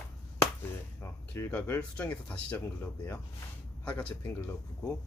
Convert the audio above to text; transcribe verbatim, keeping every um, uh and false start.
이제 어, 길각을 수정해서 다시 잡은 글러브예요. 하가 재팬 글러브고.